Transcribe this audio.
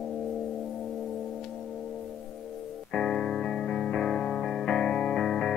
(no speech)